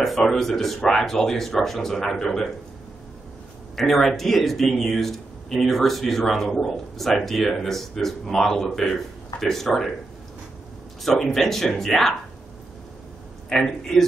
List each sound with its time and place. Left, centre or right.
0.0 s speech: centre
3.7 s speech: centre
11.0 s speech: centre
13.5 s speech: centre